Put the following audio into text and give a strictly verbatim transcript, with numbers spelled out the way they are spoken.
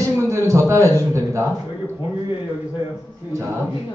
계신 분들은 저 따라 해주시면 됩니다. 여기 공유에 여기서요. 자.